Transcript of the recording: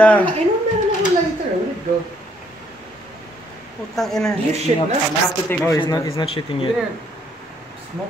I know meron akong lighter. Where'd it go? Putang ina. You shit na? I have to take a shit. No, he's not shitting yet. You didn't smoke.